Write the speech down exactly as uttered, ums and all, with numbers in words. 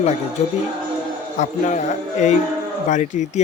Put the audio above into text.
লাগে। যদি আপনারা এই বাড়িটির ইতিহাস।